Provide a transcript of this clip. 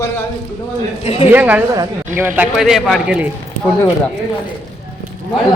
బియ్యం కాదు కదా, ఇంకేమైనా తక్కువ అయితే పాటికెళ్ళి ఫుడ్ కొడదా.